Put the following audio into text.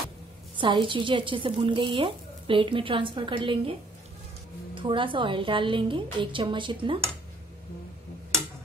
सारी चीज़ें अच्छे से भुन गई है, प्लेट में ट्रांसफ़र कर लेंगे। थोड़ा सा ऑयल डाल लेंगे, 1 चम्मच इतना।